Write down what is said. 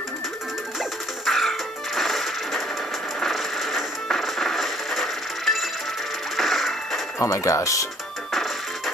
Oh my gosh.